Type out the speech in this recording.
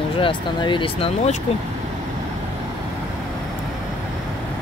Уже остановились на ночку.